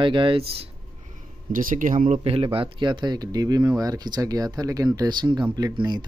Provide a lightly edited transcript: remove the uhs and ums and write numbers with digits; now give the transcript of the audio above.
Hi guys, जैसे कि हम लोग पहले बात किया था, एक डीबी में वायर खींचा गया था लेकिन ड्रेसिंग कंप्लीट नहीं था।